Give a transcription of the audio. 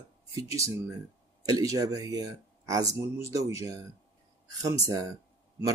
في الجسم؟ الإجابة هي عزم المزدوجة. 5.